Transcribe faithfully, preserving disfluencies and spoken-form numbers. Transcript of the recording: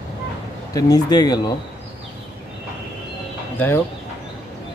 এটা নিচ দিয়ে গেল। যাই হোক।